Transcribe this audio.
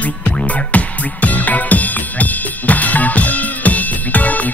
(no speech)